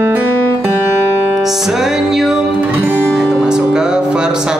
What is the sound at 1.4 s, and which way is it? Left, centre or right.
Music, centre.